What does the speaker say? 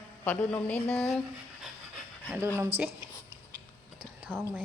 ขอดูนมนิดนึง มาดูนมสิ ท้องไหม